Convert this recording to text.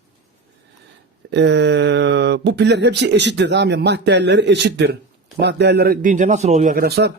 Bu piller hepsi eşittir, tamam mı? Mah değerleri eşittir. Mah değerleri deyince nasıl oluyor arkadaşlar?